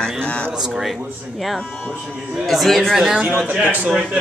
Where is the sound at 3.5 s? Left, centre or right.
Right.